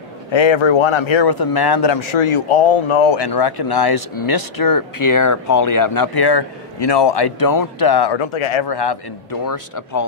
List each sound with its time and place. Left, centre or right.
0.3 s speech: left
3.3 s speech: left